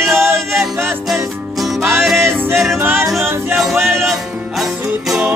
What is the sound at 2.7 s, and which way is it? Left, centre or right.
Yodeling, right.